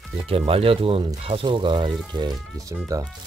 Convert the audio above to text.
이렇게 말려둔 하수오가 이렇게 있습니다.